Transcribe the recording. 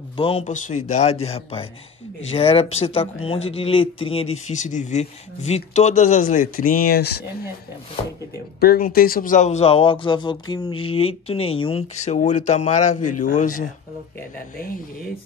Bom pra sua idade, rapaz. Já era pra você estar com um monte de letrinha difícil de ver. Vi todas as letrinhas. E a minha tampa, o que que deu? Perguntei se eu precisava usar óculos. Ela falou que de jeito nenhum, que seu olho tá maravilhoso. Ela falou que era dengue isso.